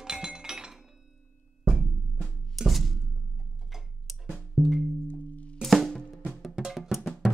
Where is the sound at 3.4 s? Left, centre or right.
Centre.